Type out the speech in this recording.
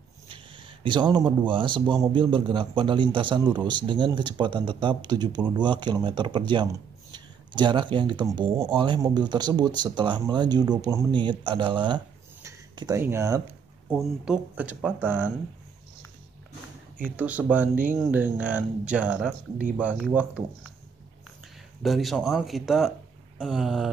Di soal nomor 2, sebuah mobil bergerak pada lintasan lurus dengan kecepatan tetap 72 km per jam. Jarak yang ditempuh oleh mobil tersebut setelah melaju 20 menit adalah, kita ingat untuk kecepatan itu sebanding dengan jarak dibagi waktu. Dari soal kita